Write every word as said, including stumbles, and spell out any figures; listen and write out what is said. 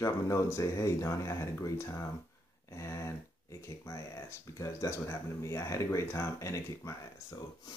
Drop a note and say, hey, Donnie, I had a great time and it kicked my ass, because that's what happened to me. I had a great time and it kicked my ass. So.